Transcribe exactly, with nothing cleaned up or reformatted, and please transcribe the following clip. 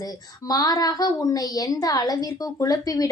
மாறாக உன்னை எந்த அளவிற்கு குழப்பிவிட.